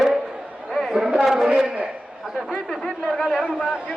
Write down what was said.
அந்த சீட்ல இருக்காது, இறங்குப்பா.